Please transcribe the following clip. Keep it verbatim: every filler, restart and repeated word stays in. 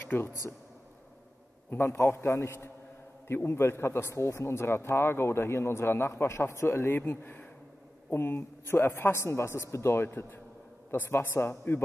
Stürze. Und man braucht gar nicht die Umweltkatastrophen unserer Tage oder hier in unserer Nachbarschaft zu erleben, um zu erfassen, was es bedeutet, dass Wasser über